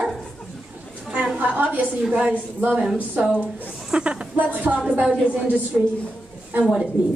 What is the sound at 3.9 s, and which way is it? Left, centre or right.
Speech, centre.